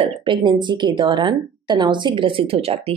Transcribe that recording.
Pregnancy के दौरान तनाव से ग्रसित हो जाती।